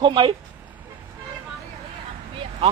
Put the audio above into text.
ឃុំអី?